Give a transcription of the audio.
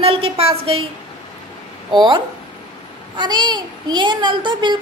नल के पास गई और अरे यह नल तो बिल्कुल।